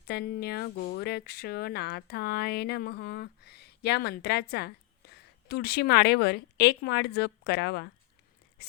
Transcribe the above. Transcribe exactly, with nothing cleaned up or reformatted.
चैतन्य गोरक्षनाथाय नमः या मंत्राचा तुळशी माळेवर एक माळ जप करावा.